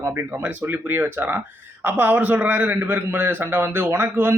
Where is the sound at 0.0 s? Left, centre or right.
Right.